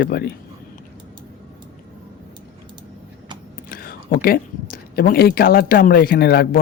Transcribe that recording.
পারি। ওকে, এবং এই কালারটা আমরা এখানে রাখবো।